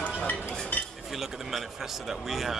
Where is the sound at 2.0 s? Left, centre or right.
Centre.